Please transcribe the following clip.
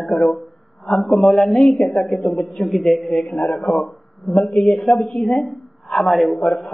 करो। हमको मौला नहीं कहता कि तुम बच्चों की देख रेख न रखो, बल्कि ये सब चीज़ें हमारे ऊपर।